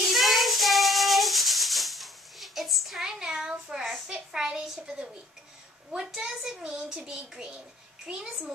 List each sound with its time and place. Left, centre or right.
0.0 s child singing: centre
3.1 s a sound: centre
5.9 s a woman's voice: centre